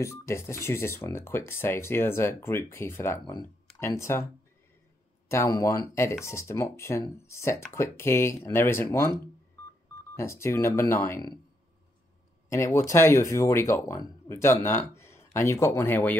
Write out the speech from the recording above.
Let's choose this one, the quick save. See, there's a group key for that one. Enter, down one, edit system option, set quick key, and there isn't one. Let's do number 9. And it will tell you if you've already got one. We've done that. And you've got one here where you